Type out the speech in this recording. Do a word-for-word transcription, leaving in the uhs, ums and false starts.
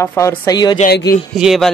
और सही हो जाएगी ये वाली।